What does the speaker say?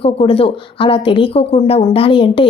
కూడదు. అలా తెలియకోకుండా ఉండాలి అంటే.